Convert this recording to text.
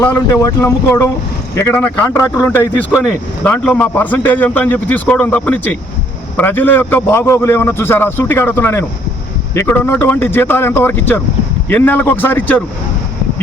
స్థలాలుంటే వాటిని నమ్ముకోవడం, ఎక్కడన్నా కాంట్రాక్టర్లు ఉంటే అవి తీసుకొని దాంట్లో మా పర్సంటేజ్ ఎంత అని చెప్పి తీసుకోవడం తప్పనిచ్చి ప్రజల యొక్క బాగోగులు ఏమన్నా చూసారా? సూటిగా అడుగుతున్నా నేను. ఇక్కడ ఉన్నటువంటి జీతాలు ఎంతవరకు ఇచ్చారు? ఎన్ని నెలలకు ఒకసారి ఇచ్చారు?